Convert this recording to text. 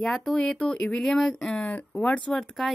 या तो ये तो विलियम वर्ड्सवर्थ का।